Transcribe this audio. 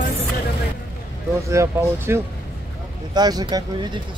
Тоже я получил. И также, как вы видите,